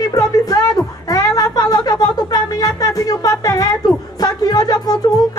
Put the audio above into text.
Improvisando. Ela falou que eu volto pra minha casinha, o papo é reto. Só que hoje eu conto um.